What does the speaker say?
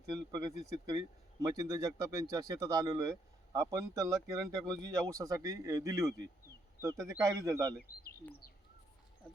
येथील प्रगतशील शेतकरी मच्छिंद्र जगताप यांच्या शेतात आलेलो आहे. आपण त्यांना किरण टेक्नॉलॉजी या ऊसासाठी दिली होती, तर त्याचे काय रिझल्ट आले?